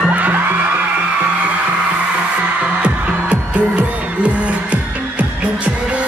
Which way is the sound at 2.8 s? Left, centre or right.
Right.